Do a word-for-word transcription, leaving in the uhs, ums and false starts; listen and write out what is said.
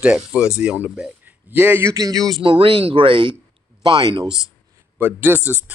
That fuzzy on the back. Yeah, you can use marine grade vinyls, but this is